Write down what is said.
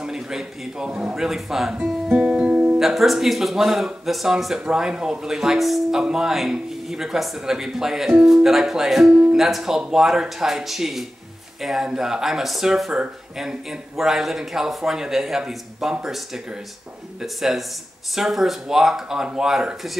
Many great people, really fun. That first piece was one of the songs that Reinhold really likes of mine. He requested that I play it, and that's called Water Tai Chi. And I'm a surfer, and where I live in California, they have these bumper stickers that says, "Surfers walk on water." Because